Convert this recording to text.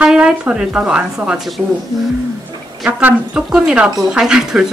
하이라이터를 따로 안 써가지고 약간 조금이라도 하이라이터를.